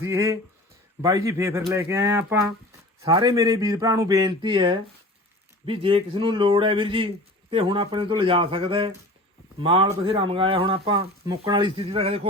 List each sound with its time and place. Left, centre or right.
0.0 s speech: centre